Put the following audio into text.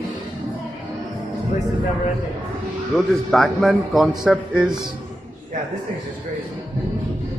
This place is never ending. Bro, this Batman concept is... Yeah, this thing's just crazy.